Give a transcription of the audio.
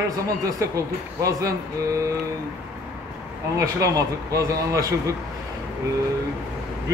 Her zaman destek olduk. Bazen anlaşılamadık, bazen anlaşıldık.